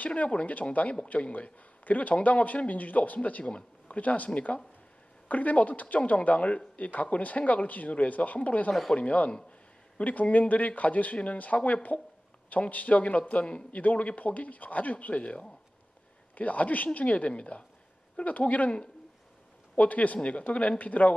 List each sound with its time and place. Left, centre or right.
0.0 s speech: left
19.8 s speech: left